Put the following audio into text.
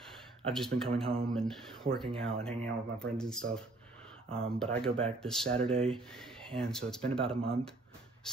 I've just been coming home and working out and hanging out with my friends and stuff. But I go back this Saturday, and so it's been about a month.